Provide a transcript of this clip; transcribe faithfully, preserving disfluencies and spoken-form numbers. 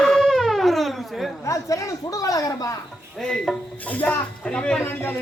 யாரா லூசு? நான் சரியான சுடுகாலகரப்பா. டேய். ஐயா, தப்பா நினைக்காத.